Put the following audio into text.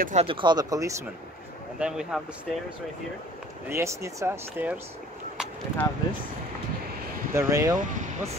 Had to call the policeman. And then we have the stairs right here. Лестница, stairs. We have this. The rail. What's